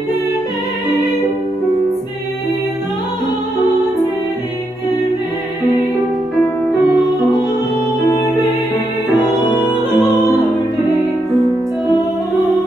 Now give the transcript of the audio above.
Per me, svelateli per me. O Lord, O Lord.